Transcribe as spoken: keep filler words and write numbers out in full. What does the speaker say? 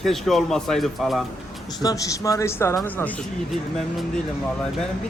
Keşke olmasaydı falan. Ustam, Şişman Reis'le aranız nasıl? Hiç iyi değil, memnun değilim vallahi. Benim bir